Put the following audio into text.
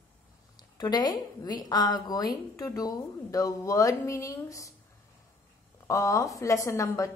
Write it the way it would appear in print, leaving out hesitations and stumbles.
Today we are going to do the word meanings of lesson number